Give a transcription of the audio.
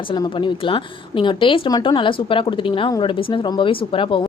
நம்ம பண்ணி விற்கலாம். நீங்கள் டேஸ்ட் மட்டும் நல்லா சூப்பராக கொடுத்துட்டீங்கன்னா உங்களோட பிஸ்னஸ் ரொம்பவே சூப்பராக போகும்.